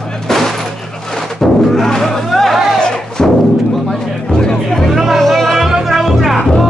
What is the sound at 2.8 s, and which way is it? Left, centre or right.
Music, centre.